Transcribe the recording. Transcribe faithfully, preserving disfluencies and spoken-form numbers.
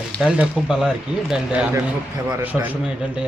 ডালটা খুব ভালো আর কি, ডালটা আমি খুব ফেভারিট। সবসময় ডালটা।